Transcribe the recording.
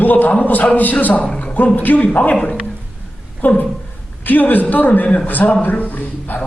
누가 다 먹고 살기 싫어서 안 그러니까. 그럼 기업이 망해버리네요. 그럼 기업에서 떨어내면 그 사람들을 우리 바로.